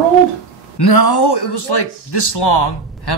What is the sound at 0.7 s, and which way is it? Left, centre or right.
Speech, left.